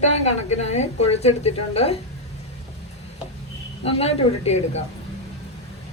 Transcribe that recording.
കണക്കിനായി കുഴച്ചെടുത്തിട്ടുണ്ട്. നന്നായിട്ട് ഉരുട്ടിയെടുക്കാം.